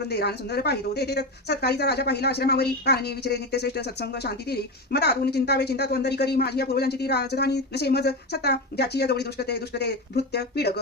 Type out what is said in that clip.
रान सुंदर पाहितो ते सत्कारीचा राजा पाहिला आश्रमावरी. कारणी विचरे नित्यश्रेष्ठ सत्संग शांती तिरी. मतातून चिंतावे चिंता त्वंदरी करी. माझी या पूर्वजांची ती राजधानी नसे मज सत्ता ज्याची या जवळी दुष्टते दुष्टते भृत्य पीडक.